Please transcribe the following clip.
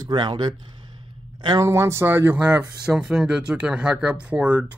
Grounded. And on one side you have something that you can hook up for